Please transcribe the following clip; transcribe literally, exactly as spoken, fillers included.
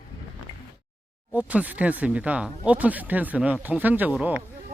Open stance입니다. Open stance는 통상적으로.